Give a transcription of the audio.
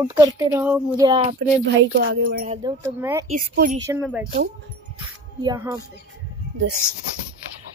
करते रहो, मुझे अपने भाई को आगे बढ़ा दो। तो मैं इस पोजीशन में बैठा हूँ यहाँ पे, दिस।